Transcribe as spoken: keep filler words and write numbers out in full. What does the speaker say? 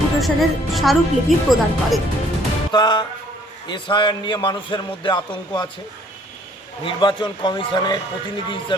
ডেপুটেশনের স্মারকলিপি প্রদান করে। তা এসআইআর নিয়ে মানুষের মধ্যে আতঙ্ক আছে। নির্বাচন কমিশনের প্রতিনিধি হিসেবে।